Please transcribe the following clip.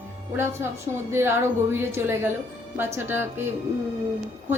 ওরা সব সমুদ্রের আরও গভীরে চলে গেল। বাচ্চাটাকে।